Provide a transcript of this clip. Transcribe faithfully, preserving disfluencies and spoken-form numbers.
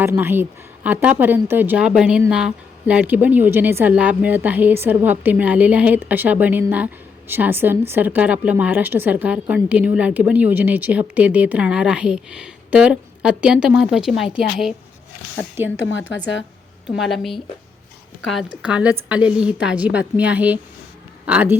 नाहीत. आतापर्यंत ज्या बहिणींना लाडकी बहीण योजनेचा लाभ मिळत आहे, सर्व हप्ते मिळालेले आहेत, अशा बहिणींना शासन, सरकार, आपलं महाराष्ट्र सरकार कंटिन्यू लाडकी बहीण योजनेचे हप्ते देत राहणार आहे. तर अत्यंत महत्त्वाची माहिती आहे, अत्यंत महत्त्वाचा तुम्हाला मी का कालच आलेली ही ताजी बातमी आहे. आधी.